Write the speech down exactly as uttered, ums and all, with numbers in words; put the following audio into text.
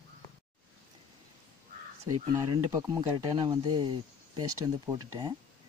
So இப்போ நான் ரெண்டு பக்கமும் கரெக்டாக நான் வந்து பேஸ்ட் வந்து போட்டுட்டேன்.